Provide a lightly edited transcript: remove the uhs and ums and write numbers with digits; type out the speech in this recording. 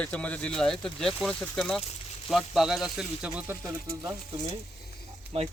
याच्यामध्ये दिलेला आहे. तर ज्या कोणा शेतकऱ्यांना प्लॉट बघायचा असेल, विचारलं तर तरी सुद्धा तुम्ही माहिती.